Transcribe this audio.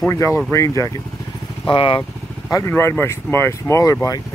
$20 rain jacket. I've been riding my smaller bike.